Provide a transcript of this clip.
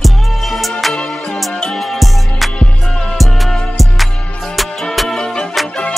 (no speech)